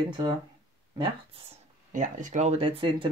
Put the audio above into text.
März. Ja, ich glaube, der 10.